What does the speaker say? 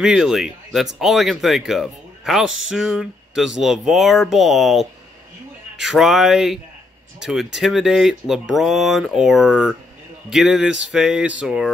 Immediately. That's all I can think of. How soon does LaVar Ball try to intimidate LeBron or get in his face or